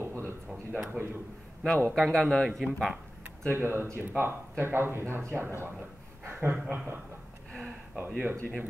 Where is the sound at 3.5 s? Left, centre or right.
Right.